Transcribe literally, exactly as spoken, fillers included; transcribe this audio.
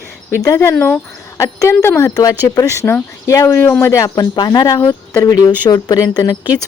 विद्यार्थ्यांनो, अत्यंत महत्त्वाचे प्रश्न या व्हिडिओमध्ये आपण पाहणार आहोत, तर व्हिडिओ शेवटपर्यंत नक्कीच.